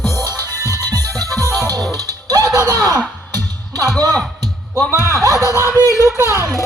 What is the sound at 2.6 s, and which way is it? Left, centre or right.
Speech, left.